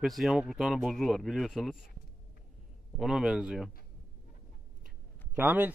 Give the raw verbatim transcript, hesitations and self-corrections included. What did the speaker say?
Tepesi yamuk bir tane bozu var biliyorsunuz. Ona benziyor. Kamil.